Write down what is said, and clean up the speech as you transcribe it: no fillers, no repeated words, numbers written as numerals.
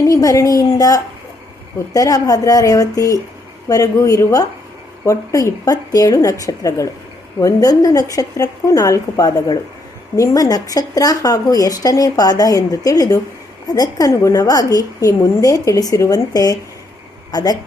ಭರಣಿಯಿಂದ ಉತ್ತರ ಭಾದ್ರ ರೇವತಿವರೆಗೂ ಇರುವ ಒಟ್ಟು 27 ನಕ್ಷತ್ರಗಳು. ಒಂದೊಂದು ನಕ್ಷತ್ರಕ್ಕೂ 4 ಪಾದಗಳು. ನಿಮ್ಮ ನಕ್ಷತ್ರ ಹಾಗೂ ಎಷ್ಟನೇ ಪಾದ ಎಂದು ತಿಳಿದು ಅದಕ್ಕನುಗುಣವಾಗಿ ಈ ಮುಂದೆ ತಿಳಿಸಿರುವಂತೆ ಅದಕ್ಕೆ.